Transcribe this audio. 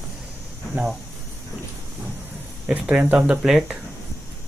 Now strength of the plate.